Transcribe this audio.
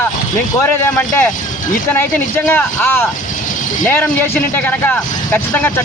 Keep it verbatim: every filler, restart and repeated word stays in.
మేము కోరేది ఏమంటే, ఇతనైతే నిజంగా ఆ నేరం చేసినంటే కనుక ఖచ్చితంగా.